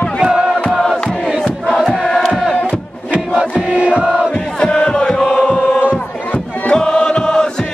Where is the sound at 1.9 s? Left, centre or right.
Centre.